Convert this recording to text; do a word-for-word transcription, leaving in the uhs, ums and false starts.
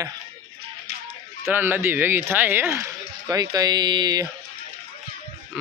ત્રણ નદી ભેગી થાય છે. કઈ કઈ?